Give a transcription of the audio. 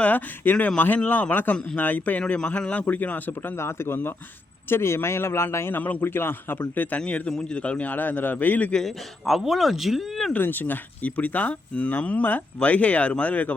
என்னுடைய மகன்லாம் வணக்கம். நான் இப்போ என்னுடைய மகன்லாம் குளிக்கணும் ஆசைப்பட்டு அந்த ஆற்றுக்கு வந்தோம். சரி, மையெல்லாம் விளாண்டாங்க, நம்மளும் குளிக்கலாம் அப்படின்ட்டு தண்ணி எடுத்து மூஞ்சி கழுவுனி. ஆட அந்த வெயிலுக்கு அவ்வளோ ஜில்லுன்னு இருந்துச்சுங்க. இப்படி தான் நம்ம வைகை ஆறு, மதுரையில் இருக்க.